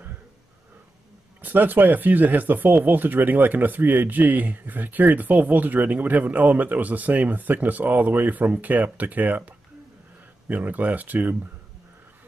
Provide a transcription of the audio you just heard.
So that's why a fuse that has the full voltage rating, like in a 3AG, if it carried the full voltage rating, it would have an element that was the same thickness all the way from cap to cap, you know, in a glass tube.